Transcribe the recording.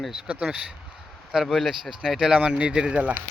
কত তার বইলে শেষ না। এটা হলো আমার নিজের জেলা।